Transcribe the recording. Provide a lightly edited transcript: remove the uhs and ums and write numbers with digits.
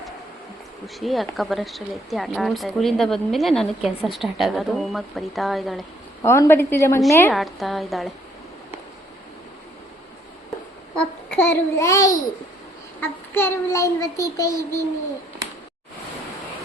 ಖುಷಿ ಅಕ್ಕ ಬರೋಷ್ಟ್ರಲ್ಲಿ ಎತ್ತಿ ಆಟ ಆಡ್ತಾ. ಸ್ಕೂಲಿಂದ ಬಂದಮೇಲೆ ನನಗೆ ಕೆಲಸ ಸ್ಟಾರ್ಟ್ ಆಗೋದು. ಹೋಮ್ವರ್ಕ್ ಬರಿತಾ ಇದ್ದಾಳೆ. ಅವನು ಬರೀತಿದ್ದೆ ಮಗನೇ. ಖುಷಿ ಆಡ್ತಾ ಇದ್ದಾಳೆ. ಅಪ್ಕರು ಲೈನ್, ಅಪ್ಕರು ಲೈನ್ ಬತ್ತೀತಾ ಇದ್ದೀನಿ.